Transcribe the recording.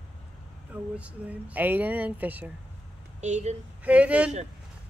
Oh, what's the names? Aiden and Fisher. Aiden. Hayden. Fisher.